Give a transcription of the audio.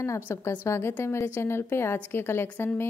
आप सबका स्वागत है मेरे चैनल पे। आज के कलेक्शन में।